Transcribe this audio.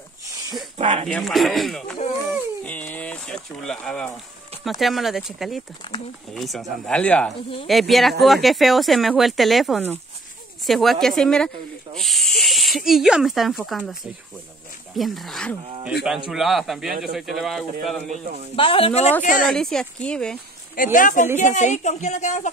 También para él, ¿no? Qué chulada. Mostrémoslo de Checalito. Sí, son sandalias. Viera Cuba, qué feo se me fue el teléfono. Se fue aquí así, mira. Y yo me estaba enfocando así. Bien raro. Están chuladas también, yo sé que le van a gustar al niño. No, solo le hice aquí, ve. ¿Con quién ahí? ¿Con quién le quedan?